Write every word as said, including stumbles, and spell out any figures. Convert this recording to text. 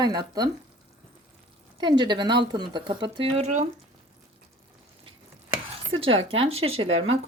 Kaynattım. Tenceremin altını da kapatıyorum. Sıcakken şişelerime